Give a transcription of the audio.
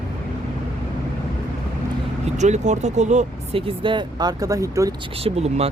Hidrolik orta kolu 8'de arkada hidrolik çıkışı bulunmakta.